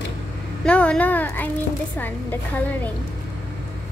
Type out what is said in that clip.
No, I mean this one, the coloring.